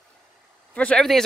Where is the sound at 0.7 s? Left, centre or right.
Centre.